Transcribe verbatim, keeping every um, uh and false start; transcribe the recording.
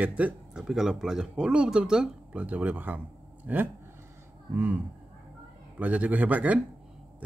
Tapi kalau pelajar follow betul-betul, pelajar boleh faham. Eh? Hmm. Pelajar cikgu hebat kan?